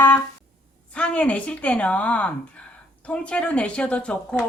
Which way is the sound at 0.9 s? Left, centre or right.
Left.